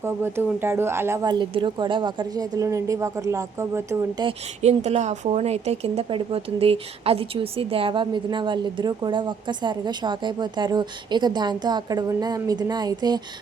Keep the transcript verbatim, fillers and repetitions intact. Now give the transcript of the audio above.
లాక్కోబోతూ ఉంటాడు. అలా వాళ్ళిద్దరూ కూడా ఒకరి చేతుల నుండి ఒకరు లాక్కోబోతూ ఉంటే ఇంతలో ఆ ఫోన్ అయితే కింద పడిపోతుంది. అది చూసి దేవ, మిథున వాళ్ళిద్దరూ కూడా ఒక్కసారిగా షాక్ అయిపోతారు. ఇక దాంతో అక్కడ ఉన్న మిథున అయితే.